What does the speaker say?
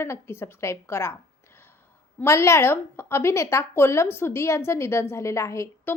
नक्की सबस्क्राईब करा. मल्याळम अभिनेता कोल्लम सुधी यांचं निधन झालेलं आहे. तो.